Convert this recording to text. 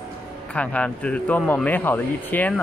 看看这是多么美好的一天呢！